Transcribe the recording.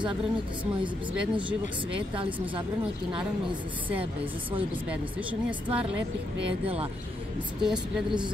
Zabrinuti smo i za bezbednost živog sveta, ali smo zabrinuti naravno i za sebe i za svoju bezbednost. Više nije stvar lepih predela, mislim, to jesu predeli.